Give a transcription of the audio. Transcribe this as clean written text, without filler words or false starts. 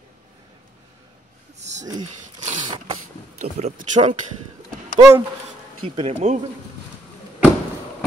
Let's see. Open up the trunk. Boom. Keeping it moving.